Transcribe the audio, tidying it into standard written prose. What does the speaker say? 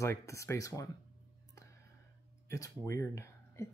Like the space one. It's weird.